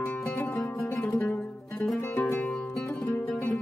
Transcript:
(no speech)